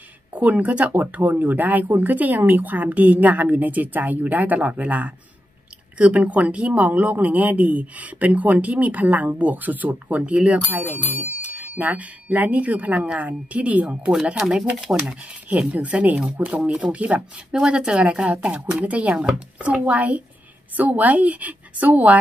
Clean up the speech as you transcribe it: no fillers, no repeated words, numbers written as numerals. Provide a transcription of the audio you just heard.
คุณก็จะอดทนอยู่ได้ คุณก็จะยังมีความดีงามอยู่ในจิตใจอยู่ได้ตลอดเวลา คือเป็นคนที่มองโลกในแง่ดี เป็นคนที่มีพลังบวกสุดๆ คนที่เลือกไพ่ใบนี้นะ และนี่คือพลังงานที่ดีของคุณ และทำให้ผู้คนเห็นถึงเสน่ห์ของคุณตรงนี้ ตรงที่แบบ ไม่ว่าจะเจออะไรก็แล้ว แต่คุณก็จะยังแบบสู้ไว้ สู้ไว้ สู้ไว้